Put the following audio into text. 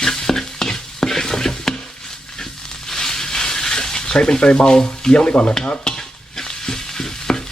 ใช้เป็นไฟเบาเลี้ยงไปก่อนนะครับ